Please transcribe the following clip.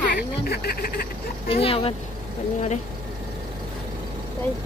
ไปเหี่ยวกันไปเหี่ยวเด้ ไป.